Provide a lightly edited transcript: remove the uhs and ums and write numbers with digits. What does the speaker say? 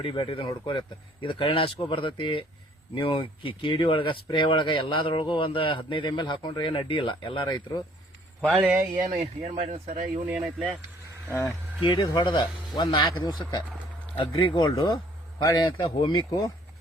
ಹೊಡಿಬೇಡ್ರಿ, ಇದನ್ನ ಹೊಡ್ಕೋರತ್ತ. ಇದು ಕಳೆನಾಶಕೂ ಬರ್ತೈತಿ. ನೀವು ಕೀಡಿ ಒಳಗೆ, ಸ್ಪ್ರೇ ಒಳಗೆ, ಎಲ್ಲಾದ್ರೊಳಗೂ ಒಂದು 15 ml ಹಾಕೊಂಡ್ರೆ ಏನು ಅಡ್ಡಿ ಇಲ್ಲ ಎಲ್ಲ ರೈತರು. ಹೊಳ್ಳಿ ಏನು ಏನು ಮಾಡಿದ ಸರ, ಇವನು ಏನೈತ್ಲೆ, ಕೀಡಿದ ಹೊಡೆದ ಒಂದು 4 ದಿವ್ಸಕ್ಕೆ ಅಗ್ರಿಗೋಲ್ಡು, ಹೊಳ್ಳಿ ಏನೈತ್ಲೆ ಹೋಮಿಕು.